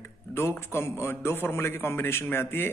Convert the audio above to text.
दो फॉर्मूले के कॉम्बिनेशन में आती है।